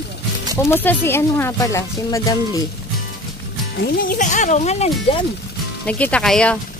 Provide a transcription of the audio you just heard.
Kumusta si ano nga pala, si Madam Lee? Ay, nang isang araw nga nandyan. Nagkita kayo?